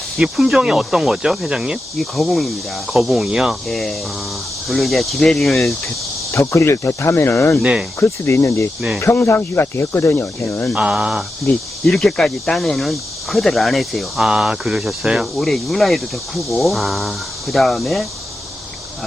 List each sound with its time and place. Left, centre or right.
0.2 s speech: centre
2.0 s speech: centre
3.7 s speech: centre
6.3 s speech: left
7.6 s speech: centre
7.9 s speech: left
10.8 s speech: centre
11.9 s speech: centre
14.3 s speech: centre
15.4 s speech: centre